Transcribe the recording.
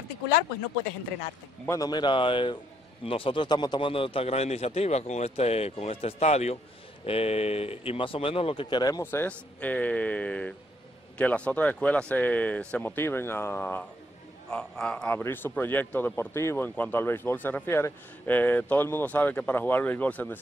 Particular, pues no puedes entrenarte. Bueno, mira, nosotros estamos tomando esta gran iniciativa con este estadio y más o menos lo que queremos es que las otras escuelas se motiven a abrir su proyecto deportivo en cuanto al béisbol se refiere. Todo el mundo sabe que para jugar béisbol se necesita